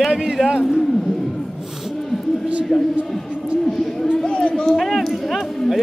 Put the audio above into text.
Hamid, hein. Allez, Hamid, hein. Allez.